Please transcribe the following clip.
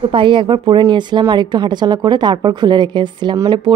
তো পায়ে একবার পরে নিয়েছিলাম আর একটু হাঁটাচলা করে তারপর খুলে রেখে এসেছিলাম, মানে।